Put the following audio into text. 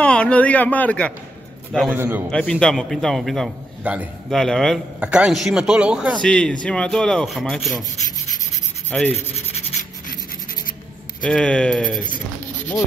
No digas marca. Dale. Vamos de nuevo. Ahí pintamos, pintamos, pintamos. Dale. Dale, a ver. ¿Acá encima toda la hoja? Sí, encima de toda la hoja, maestro. Ahí. Eso. Muy